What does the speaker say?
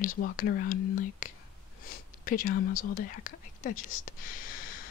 Just walking around in like pajamas all day. I just.